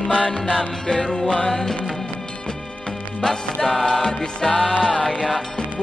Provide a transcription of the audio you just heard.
Man number one. Basta Bisaya.